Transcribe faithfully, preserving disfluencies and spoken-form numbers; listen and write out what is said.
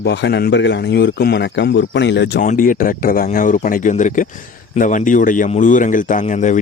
பாக நண்பர்கள் அனைவருக்கும் வணக்கம். விற்பனையில் John Deere tractor தாங்க விற்பனைக்கு வந்திருக்கு. இந்த வண்டியுடைய முழு விவரங்கள் தாங்க அந்த.